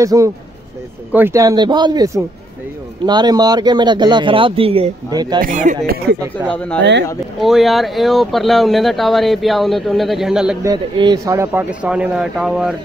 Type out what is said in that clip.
ویسوں۔ کجھ ٹائم دے بعد ویسوں۔ نعرے مار کے میݙا گلا خراب تھی ڳئے۔ سب سے زیادہ نعرے۔ او یار، اے او پرلا انہیں دا ٹاور اے پیا، اوندے تے انہیں دا جھنڈا لڳدا ہے، تے اے ساݙا پاکستان دا ٹاور۔